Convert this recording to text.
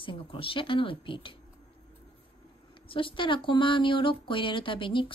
Single crochet and repeat. そしたら、細編みを6個入れるたびに。